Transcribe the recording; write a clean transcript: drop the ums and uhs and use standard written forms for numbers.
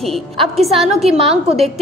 थी। अब किसानों की मांग को देखते